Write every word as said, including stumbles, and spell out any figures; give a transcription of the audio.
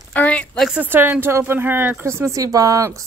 All right, Lexi's turn to open her Christmassy box.